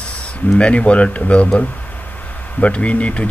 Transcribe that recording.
Many wallet available, but we need to